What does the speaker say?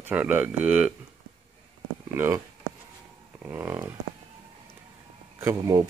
Turned out good. You know, couple more.